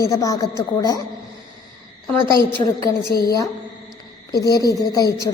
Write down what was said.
ചെയ്ത ഭാഗത്ത് കൂടെ നമ്മൾ തയ്ച്ചെടുക്കുകയാണ് ചെയ്യുക. ഇതേ രീതിയിൽ തയ്ച്ചു.